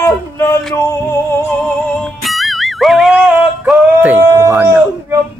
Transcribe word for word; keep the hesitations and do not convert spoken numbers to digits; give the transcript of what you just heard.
Nanum Tay Uhana.